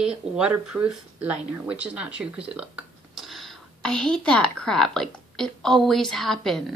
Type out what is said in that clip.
Waterproof liner, which is not true because it look. I hate that crap. Like, it always happens.